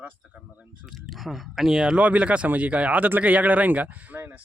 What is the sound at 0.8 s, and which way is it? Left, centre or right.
Speech, centre.